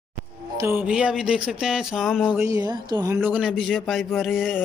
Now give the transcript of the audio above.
तो भैया अभी देख सकते हैं शाम हो गई है, तो हम लोगों ने अभी जो है पाइप वाले।